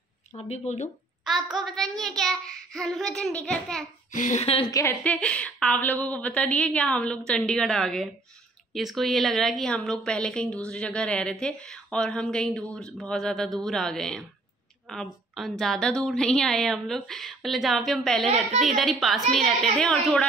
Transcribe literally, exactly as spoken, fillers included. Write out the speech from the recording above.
आप भी बोल दो। आपको पता नहीं है क्या हम लोग चंडीगढ़ से हैं? कहते आप लोगों को पता नहीं है क्या हम लोग चंडीगढ़ आ गए। इसको ये लग रहा है कि हम लोग पहले कहीं दूसरी जगह रह रहे थे और हम कहीं दूर, बहुत ज़्यादा दूर आ गए हैं। अब ज़्यादा दूर नहीं आए हम लोग, मतलब जहाँ पे हम पहले रहते थे इधर ही पास में ही रहते थे और थोड़ा।